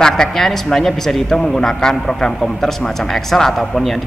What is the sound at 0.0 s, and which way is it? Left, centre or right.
A man's voice, centre.